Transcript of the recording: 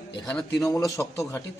এখানে তৃণমূলের শক্ত ঘাঁটি।